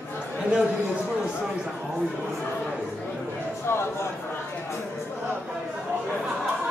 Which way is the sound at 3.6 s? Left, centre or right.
Left.